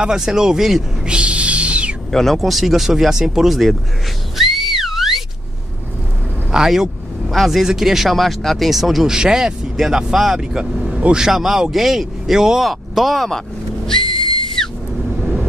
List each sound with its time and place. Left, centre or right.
0.0 s a man's voice: centre
1.0 s a sound: centre
2.0 s speech: centre
4.4 s whistling: centre
6.5 s a man's voice: centre
15.1 s vehicle: centre